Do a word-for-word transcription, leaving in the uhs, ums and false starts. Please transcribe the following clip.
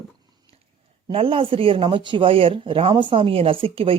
நல்லாசிரியர் நமச்சிவாயர் ராமசாமியை நசுக்கி வை.